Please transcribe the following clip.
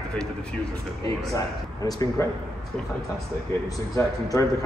Activate the diffuser a bit more. Exactly. And it's been great. It's been fantastic. It's exactly, drove the